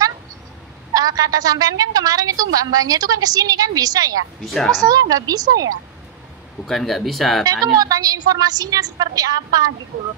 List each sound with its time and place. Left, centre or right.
0.9 s a woman's voice: right
6.6 s speech: centre
7.6 s a woman's voice: right